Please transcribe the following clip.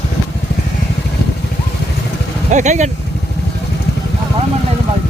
கை கட்டு. பழமண்ணில் எதுவும் பாதிப்பு.